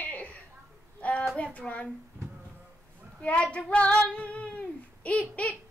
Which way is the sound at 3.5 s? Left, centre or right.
Centre.